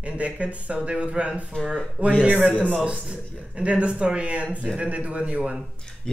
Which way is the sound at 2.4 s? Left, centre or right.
Centre.